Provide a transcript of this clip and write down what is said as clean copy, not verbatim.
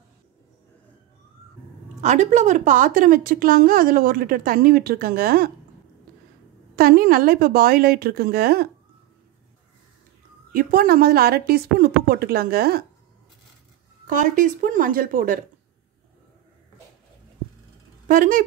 அடுப்பில் ஒரு பாத்திரம் வச்சுக்கலாங்க. அதில் 1 லிட்டர் தண்ணி விட்டுருக்கேங்க. தண்ணி நல்லா இப்போ பாயில் ஆகிட்டுருக்குங்க. இப்போ நம்ம அதில் அரை டீஸ்பூன் உப்பு போட்டுக்கலாங்க. 1/4 டீஸ்பூன் மஞ்சள் பவுடர். பாருங்க.